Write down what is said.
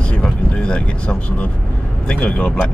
See if I can do that, get some sort of, I think I've got a black